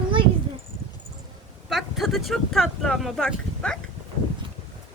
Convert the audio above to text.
Bak tadı çok tatlı ama bak. Bak.